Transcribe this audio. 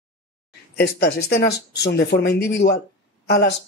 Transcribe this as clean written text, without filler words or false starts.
Estas escenas son de forma individual a las.